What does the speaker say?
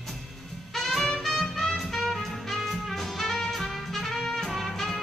(no speech)